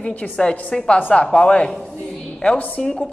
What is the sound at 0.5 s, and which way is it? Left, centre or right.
A woman's voice, left.